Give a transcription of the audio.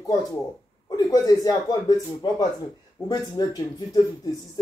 Court wɔ wode kɔ sɛ esi a, court bɛtumi property no wobɛtumi atwam 50-50, 60.